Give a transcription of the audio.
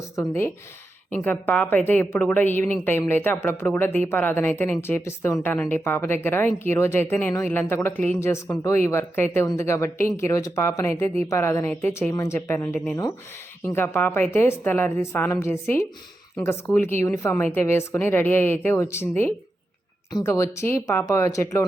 వస్తుంది. ఇంకా పాప అయితే ఎప్పుడు కూడా ఈవినింగ్ టైంలో అయితే అప్పుడప్పుడు కూడా దీపారాధన అయితే నేను చేపిస్తూ ఉంటానండి పాప దగ్గర. ఇంక ఈరోజు అయితే నేను ఇల్లంతా కూడా క్లీన్ చేసుకుంటూ ఈ వర్క్ అయితే ఉంది కాబట్టి ఇంక ఈరోజు పాపనైతే దీపారాధన అయితే చేయమని చెప్పానండి నేను. ఇంకా పాప అయితే తెల్లారిది స్నానం చేసి ఇంకా స్కూల్కి యూనిఫామ్ అయితే వేసుకుని రెడీ అయ్యి అయితే వచ్చింది. ఇంకా వచ్చి పాప చెట్లో.